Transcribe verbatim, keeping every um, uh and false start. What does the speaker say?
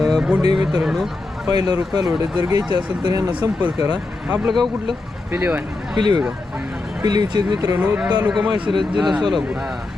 बोंडे मित्रांनो, पहिला रू कालवडे जर घ्यायचे असेल तर यांना संपर्क करा. आपलं गाव कुठलं? पिलीव. पिलीव गाव. पिलीवचे मित्रांनो, तालुका माळशिरस, जिल्हा सोलापूर.